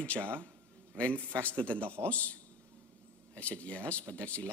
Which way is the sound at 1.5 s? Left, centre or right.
Left.